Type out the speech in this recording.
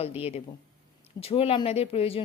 দিয়ে দেব। ঝোল আপনাদের প্রয়োজন।